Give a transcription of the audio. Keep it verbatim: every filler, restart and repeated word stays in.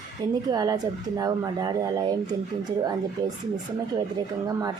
ఎందుకు అలా చెప్తున్నావు, మా డాడీ అలా ఏం తినిపించడు అని చెప్పేసి మిస్సమ్మకి వ్యతిరేకంగా మాట్లాడుతుంది.